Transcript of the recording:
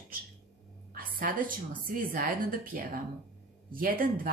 A sada ćemo svi zajedno da pjevamo. 1, 2.